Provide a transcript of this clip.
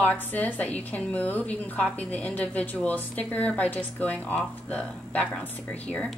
Boxes that you can move. You can copy the individual sticker by just going off the background sticker here.